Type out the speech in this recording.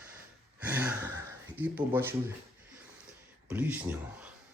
І побачили плісняву.